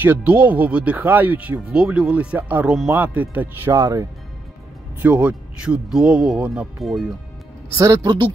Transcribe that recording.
Ще довго видихаючи, вловлювалися аромати та чари цього чудового напою. Серед продуктів